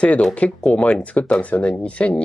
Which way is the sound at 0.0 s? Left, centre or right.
Left.